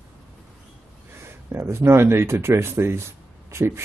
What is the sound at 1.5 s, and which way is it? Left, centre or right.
Speech, right.